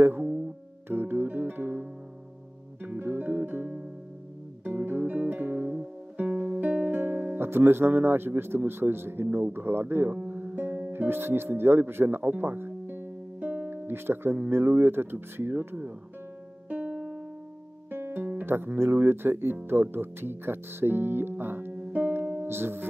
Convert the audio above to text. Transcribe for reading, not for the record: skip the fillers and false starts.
Břehů. A to neznamená, že byste museli zhynout hlady, jo? Že byste nic nedělali, protože naopak, když takhle milujete tu přírodu, jo, tak milujete i to dotýkat se jí a